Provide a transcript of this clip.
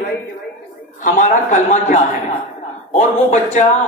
हमारा कलमा क्या है, और वो बच्चा।